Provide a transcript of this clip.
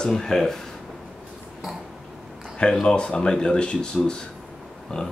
Doesn't have hair loss unlike the other Shih Tzus.